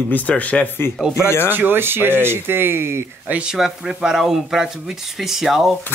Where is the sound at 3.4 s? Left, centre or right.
Centre.